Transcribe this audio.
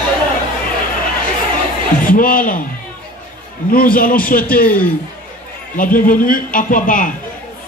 Voilà. Nous allons souhaiter la bienvenue à Kwaba.